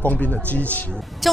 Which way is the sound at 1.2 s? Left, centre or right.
Centre.